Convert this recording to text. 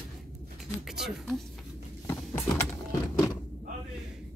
كما كتشوفوا.